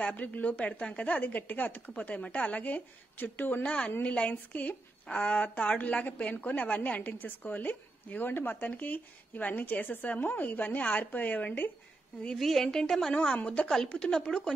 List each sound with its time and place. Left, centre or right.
0.0 s a woman's voice: left
3.6 s a woman's voice: left
12.4 s a woman's voice: centre; by 13.7 s left
13.7 s a woman's voice: centre